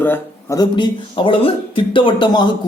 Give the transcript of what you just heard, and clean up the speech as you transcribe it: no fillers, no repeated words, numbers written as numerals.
அது எப்படி அவ்வளவு திட்டவட்டமாக?